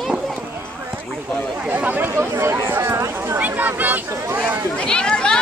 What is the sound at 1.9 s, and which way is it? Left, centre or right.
Speech, right.